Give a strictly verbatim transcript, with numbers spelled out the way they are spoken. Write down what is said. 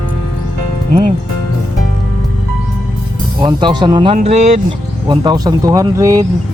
Hmm. one thousand one hundred, one thousand two hundred.